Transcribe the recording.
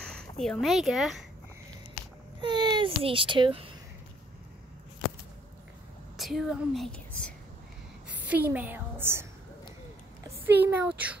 The Omega is these two. Two Omegas. Females. A female.